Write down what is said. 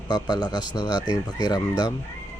Papalakas ng ating pakiramdam.